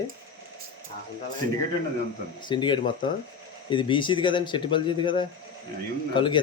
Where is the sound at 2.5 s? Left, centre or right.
Centre.